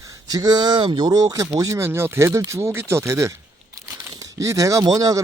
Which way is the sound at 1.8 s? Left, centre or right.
Right.